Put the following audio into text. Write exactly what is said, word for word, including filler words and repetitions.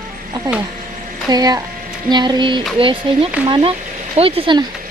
Apa ya? Kayak nyari W C-nya kemana? Oh, itu sana.